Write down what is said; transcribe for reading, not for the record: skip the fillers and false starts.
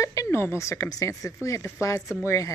But in normal circumstances, if we had to fly somewhere and had